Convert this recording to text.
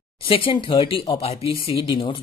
Section 30 of IPC denotes